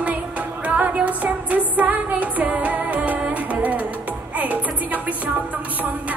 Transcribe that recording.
ไม่ต้องรอเดี๋ยวฉันจะสร้างให้เธอ เอ้ยถ้าที่ยังไม่ชอบต้องชนนะ